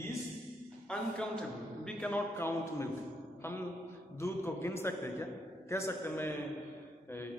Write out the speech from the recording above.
Is uncountable. We cannot count milk. हम दूध को गिन सकते हैं क्या? कह सकते हैं मैं।